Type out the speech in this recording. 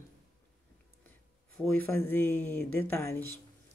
Foi fazer detalhes.